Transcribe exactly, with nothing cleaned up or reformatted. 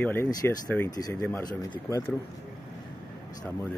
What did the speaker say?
Valencia, este veintiséis de marzo de veinticuatro. Estamos